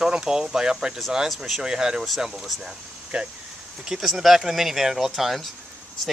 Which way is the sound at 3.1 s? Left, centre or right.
Centre.